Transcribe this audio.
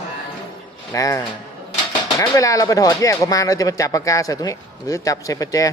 นะ นั้นเวลาเราไปถอดแยกออกมาเราจะมาจับปากกาใส่ตรงนี้ หรือจับใส่ประแจ